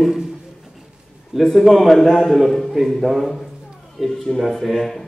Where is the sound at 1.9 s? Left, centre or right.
Centre.